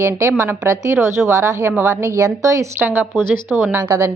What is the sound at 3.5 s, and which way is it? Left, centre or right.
Speech, centre.